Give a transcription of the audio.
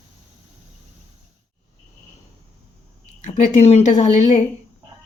आपले 3 मिनटं झालेले.